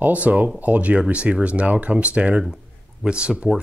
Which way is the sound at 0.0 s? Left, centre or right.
Right.